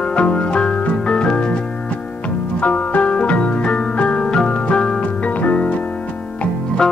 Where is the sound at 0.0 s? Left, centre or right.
Centre.